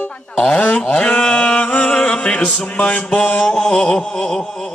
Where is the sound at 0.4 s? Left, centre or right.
Left.